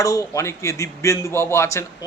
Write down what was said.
আরও অনেকে দিব্যেন্দুবাবু আছেন।